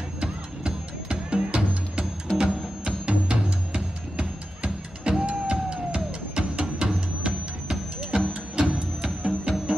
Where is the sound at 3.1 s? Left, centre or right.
Right.